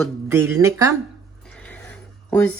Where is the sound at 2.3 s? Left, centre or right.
Centre.